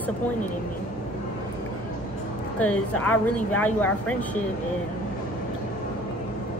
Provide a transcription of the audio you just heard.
Disappointed in me because I really value our friendship and.